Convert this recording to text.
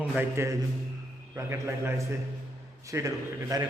লাইটটা bracket light লাগাইছে সেটার উপরে, এটা ডাইরেক্ট।